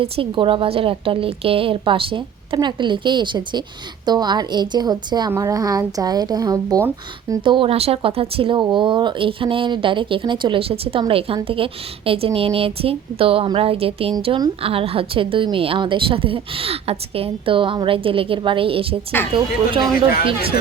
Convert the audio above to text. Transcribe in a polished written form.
এসেছি গোরাবাজার একটা লেকের পাশে, তো আমরা একটা লেকেই এসেছি। তো আর এই যে হচ্ছে আমার জায়ের বোন, তো ওর আসার কথা ছিল, ও এখানে ডাইরেক্ট এখানে চলে এসেছে। তো আমরা এখান থেকে এই যে নিয়ে নিয়েছি। তো আমরা এই যে তিনজন আর হচ্ছে দুই মেয়ে আমাদের সাথে আজকে। তো আমরা এই যে লেকের পাড়েই এসেছি। তো প্রচণ্ড ভিড় ছিল।